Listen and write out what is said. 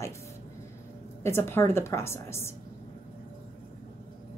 It's a part of the process.